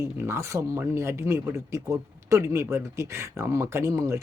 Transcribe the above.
நாசம் பண்ணி அடிமைப்படுத்தி கொத்தடிமைப்படுத்தி நம்ம கனிமங்கள்.